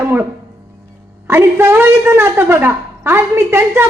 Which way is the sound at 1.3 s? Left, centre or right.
Right.